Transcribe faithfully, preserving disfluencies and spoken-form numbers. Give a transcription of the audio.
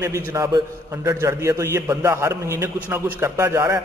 भी जनाब हंड्रेड जड़ दिया। तो ये बंदा हर महीने कुछ ना कुछ करता जा रहा है।